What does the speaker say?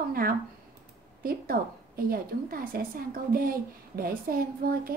Không nào? Tiếp tục, bây giờ chúng ta sẽ sang câu D để xem voi kéo.